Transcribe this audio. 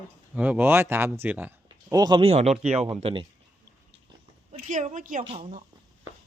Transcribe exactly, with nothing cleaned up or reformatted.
เออบ่ถามซื่อล่ะโอ้เขามีหอรถเกี่ยวผมตัวนี้ มันเกี่ยวก็มาเกี่ยวเขาเนาะ